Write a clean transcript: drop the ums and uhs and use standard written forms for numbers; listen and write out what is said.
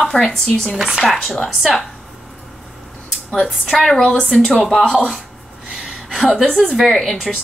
Prints using the spatula. So let's try to roll this into a ball. Oh, this is very interesting.